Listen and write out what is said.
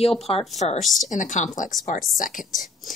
Part first and the complex part second.